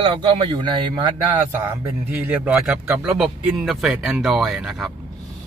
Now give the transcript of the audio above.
เราก็มาอยู่ใน Mazda 3 เป็นที่เรียบร้อยครับ กับระบบ Interface Android นะครับ